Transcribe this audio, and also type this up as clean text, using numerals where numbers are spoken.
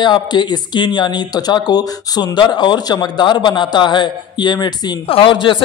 आपके स्किन यानी त्वचा को सुंदर और चमकदार बनाता है ये मेडिसिन। और जैसे।